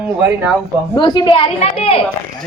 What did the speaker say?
હું વળીને આવું પાછું. ડોશી બેહારી ના દે.